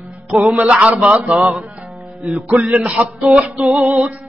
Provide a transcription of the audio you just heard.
قوم العربطة الكل نحطو حطوط.